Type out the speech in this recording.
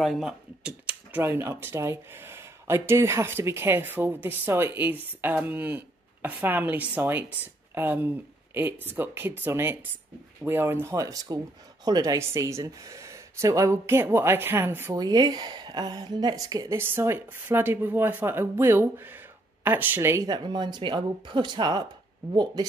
Drone up today. I do have to be careful. This site is a family site. It's got kids on it. We are in the height of school holiday season. So I will get what I can for you. Let's get this site flooded with Wi-Fi. I will, actually, that reminds me, I will put up what this